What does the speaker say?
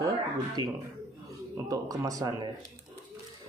Gunting untuk kemasan dia.